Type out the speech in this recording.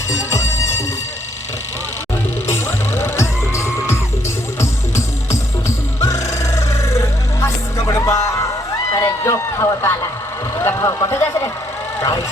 अरे यो भाव आला. भाव कुठे जास रे? काय?